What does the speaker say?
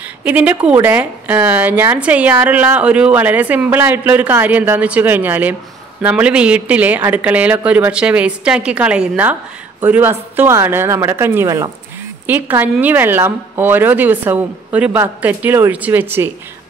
ഇതിന്റെ കൂടെ ഞാൻ ചെയ്യാറുള്ള ഒരു വളരെ സിമ്പിളായിട്ടുള്ള ഒരു കാര്യം എന്താണെന്ന് വെച്ച് കഴിഞ്ഞാൽ, നമ്മൾ വീട്ടിലെ അടുക്കളയിലൊക്കെ ഒരുപക്ഷെ വേസ്റ്റാക്കി കളയുന്ന ഒരു വസ്തുവാണ് നമ്മുടെ കഞ്ഞിവെള്ളം. ഈ കഞ്ഞിവെള്ളം ഓരോ ദിവസവും ഒരു ബക്കറ്റിൽ ഒഴിച്ച് വെച്ച്